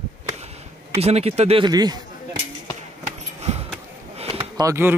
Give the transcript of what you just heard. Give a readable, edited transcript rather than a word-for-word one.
किसी ने कितना देख ली आगे और।